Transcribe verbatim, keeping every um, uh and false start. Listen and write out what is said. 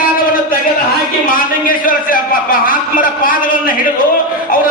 ಪಾದವನ್ನು ತೆಗೆದು ಹಾಕಿ ಮಹಾಲಿಂಗೇಶ್ವರ ಸ- ಪ- ಮಹಾತ್ಮರ ಪಾದಗಳನ್ನು ಹಿಡಿದು ಅವರ.